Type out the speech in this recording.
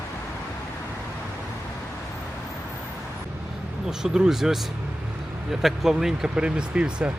Ну що, друзі, ось я так плавненько перемістився.